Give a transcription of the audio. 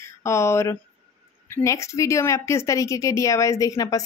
और next video में आप किस तरीके के DIYs देखना पसंद।